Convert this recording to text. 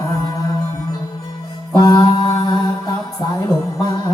ฝากตามสายลมมา